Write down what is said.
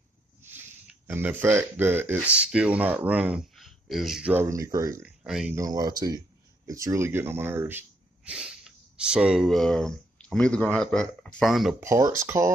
And the fact that it's still not running is driving me crazy. I ain't gonna lie to you. It's really getting on my nerves. So I'm either gonna have to find a parts car.